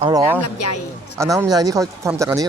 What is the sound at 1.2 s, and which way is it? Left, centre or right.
Speech, centre.